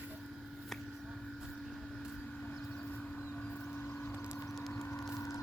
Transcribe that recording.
(no speech)